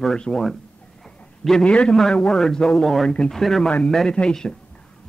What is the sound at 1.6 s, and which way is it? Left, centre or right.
Speech, left.